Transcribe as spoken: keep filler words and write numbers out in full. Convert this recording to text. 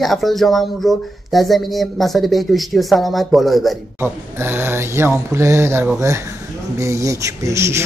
افراد جامعه‌مون رو در زمینه مسائل بهداشتی و سلامت بالا ببریم. خب یه آمپول در واقع به یک به شش.